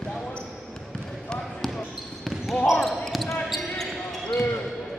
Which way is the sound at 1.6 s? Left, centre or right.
Centre.